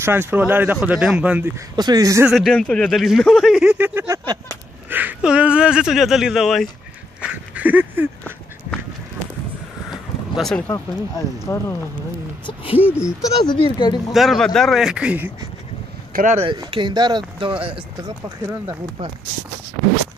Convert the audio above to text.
ټرانسفر ولاړ، دا خو د ډیم باندې. اوس مې زه ډیم ته دلیل نه وایي، زه ته دلیل نه وایي. دا څه کار کوي؟ څه دی ته راځه ډیر کړي. در به در یې کوي. قرار کیندار دغه په خیرن د غرفه.